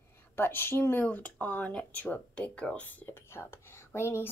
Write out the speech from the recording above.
But she moved on to a big girl sippy cup. Lainey